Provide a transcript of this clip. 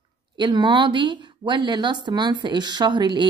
الماضي، ولا last month الشهر الايه؟